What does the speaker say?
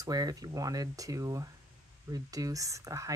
Where if you wanted to reduce the height.